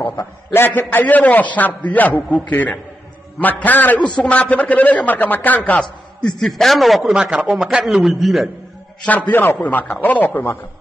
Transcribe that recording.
Noqota, laakiin ayadoo shardiyahu kuu keena makaanay u sugnaatay marka la leeyahay, marka makaankaas istifhaamna waa ku imaan kara oo makaan in la weydiinayo, shardiyana waa ku imaan kara, labada waa ku imaan kara.